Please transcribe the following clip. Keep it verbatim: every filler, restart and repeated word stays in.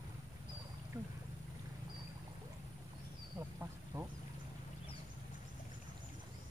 Lepas bro.